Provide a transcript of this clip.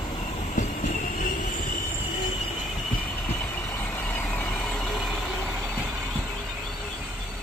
(no speech)